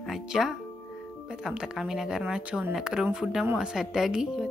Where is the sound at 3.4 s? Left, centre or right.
Centre.